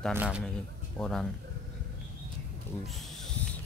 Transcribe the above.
Tanami orang. Us.